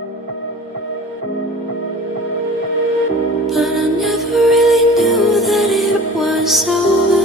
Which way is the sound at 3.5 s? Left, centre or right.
Centre.